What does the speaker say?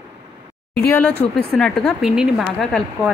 వీడియోలో చూపిస్తున్నట్టుగా పిండిని బాగా కలుపుకోవాలి.